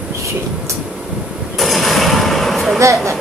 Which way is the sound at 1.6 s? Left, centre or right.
Centre.